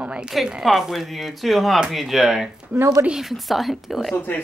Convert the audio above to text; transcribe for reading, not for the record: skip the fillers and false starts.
Oh my goodness. Cake pop with you too, huh, PJ? Nobody even saw him do it.